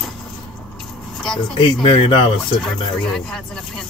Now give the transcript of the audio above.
There's $8 million sitting in that room.